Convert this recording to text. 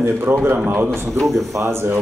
Programa, odnosno druge faze.